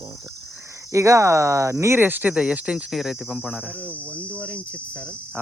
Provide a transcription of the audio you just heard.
ಈಗ ನೀರು ಎಷ್ಟಿದೆ? ಎಷ್ಟು ಇಂಚ್ ನೀರು ಐತಿ ಪಂಪಣ್ಣರ? ಸರ್, 1.5 ಇಂಚ್ ಇತ್ತು ಸರ್.